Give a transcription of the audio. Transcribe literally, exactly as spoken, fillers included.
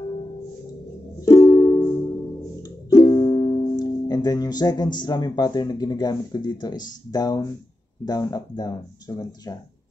And then yung second strumming pattern na ginagamit ko dito is down, down, up, down. So ganito siya.